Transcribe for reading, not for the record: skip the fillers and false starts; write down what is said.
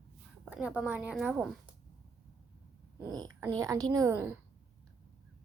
เนี่ยประมาณเนี้ยนะผม นี่ อันนี้อันที่หนึ่ง